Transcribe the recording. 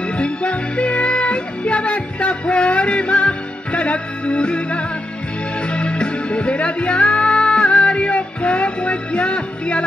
De tu inconsciencia, de esta forma tan absurda de ver a diario cómo ella hacia la